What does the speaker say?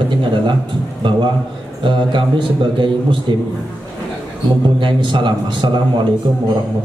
Penting adalah bahwa kami sebagai muslim mempunyai salam, Assalamualaikum warahmatullahi.